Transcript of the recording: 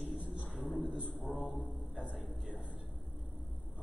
Jesus came into this world as a gift.